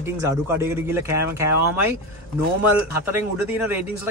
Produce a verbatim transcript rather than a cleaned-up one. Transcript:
Ratings අඩු කඩේකට ගිහලා කෑම කෑවමයි නෝමල් හතරෙන් උඩ තියෙන රේටින්ග්ස්.